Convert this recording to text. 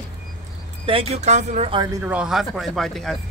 Thank you, Councilor Arlene Rojas, for inviting us.